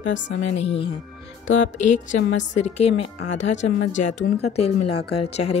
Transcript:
पास समय नहीं है तो आप 1 चम्मच सिरके में आधा चम्मच जैतून का तेल मिलाकर चेहरे।